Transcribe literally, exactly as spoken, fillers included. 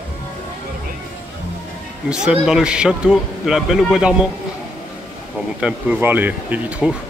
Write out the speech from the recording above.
Nous sommes dans le château de la Belle au Bois dormant. On va monter un peu voir les, les vitraux.